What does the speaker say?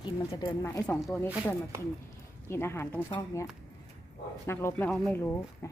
กินมันจะเดินมาไอ้สองตัวนี้ก็เดินมากินอาหารตรงซอกเนี้ย นักรบแม่อ้อมไม่รู้นะ